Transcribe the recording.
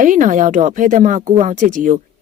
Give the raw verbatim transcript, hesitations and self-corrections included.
အဲ့ဒီနောက်ရောက်တော့ဖဲသမားကိုအောင်ချစ်ကြီးကို။